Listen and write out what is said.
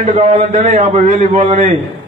కావాలంటేనే 50,000 ఇవ్వాలని.